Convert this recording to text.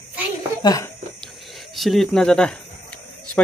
Chilli इतना ज़्यादा।